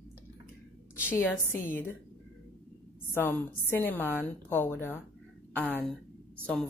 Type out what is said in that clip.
chia seed, some cinnamon powder, and some